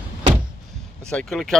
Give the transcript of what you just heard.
I say Coolicombe.